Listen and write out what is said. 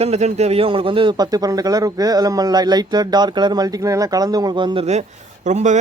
எத்தனை டிசைன் தேவையோ உங்களுக்கு வந்து 10-12 கலர் இருக்குது. அதில் light colour, dark colour, multi colour எல்லாம் கலந்து உங்களுக்கு வந்துடுது. ரொம்பவே.